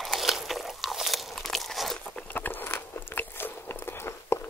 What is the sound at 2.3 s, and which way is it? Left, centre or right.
Biting, left.